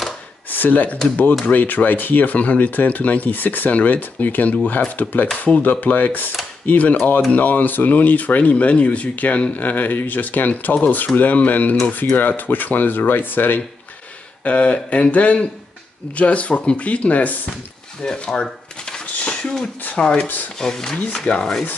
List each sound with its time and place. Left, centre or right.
0.5 s speech: left
14.4 s speech: left
18.0 s speech: centre
19.1 s a sound: left
20.0 s speech: centre
20.5 s speech: centre